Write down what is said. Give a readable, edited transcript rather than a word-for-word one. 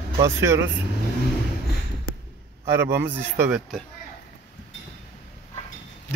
Basıyoruz. Arabamız istop etti.